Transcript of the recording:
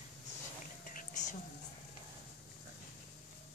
Şöyle durmuşum.